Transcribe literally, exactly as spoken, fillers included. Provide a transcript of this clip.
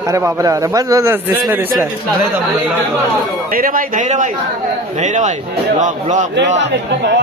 अरे बापरे, अरे बस बस बस, दिसलं दिसलं. धैर्य भाई, धैर्य भाई, धैर्य भाई, blog blog blog.